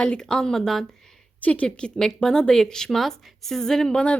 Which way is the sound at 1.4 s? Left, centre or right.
Left.